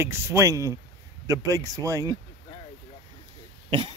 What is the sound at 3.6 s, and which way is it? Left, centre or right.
Speech, right.